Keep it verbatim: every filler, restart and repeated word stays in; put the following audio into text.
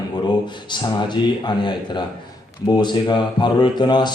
고로 상하지 아니하였더라. 모세가 바로를 떠나.